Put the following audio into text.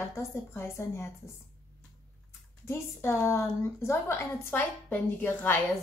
Das ist der Preis sein Herzens. Dies soll wohl eine zweibändige Reihe